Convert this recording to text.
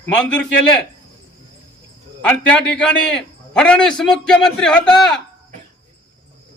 मंजूर केले आणि त्या ठिकाणी फडणवीस मुख्यमंत्री होता.